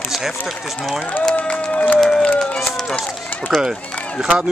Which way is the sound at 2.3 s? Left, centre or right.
Centre.